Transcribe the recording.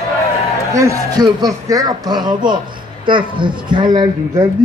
Est-ce que, parce qu'apparemment, d'après ce qu'Alain nous a dit,